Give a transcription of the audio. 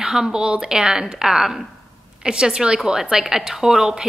Humbled, and it's just really cool. It's like a total